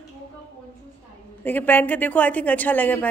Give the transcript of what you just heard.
देखिए पहन के देखो, I think अच्छा लगे।